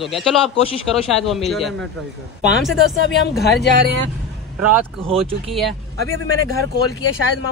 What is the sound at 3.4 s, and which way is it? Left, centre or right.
Speech, left.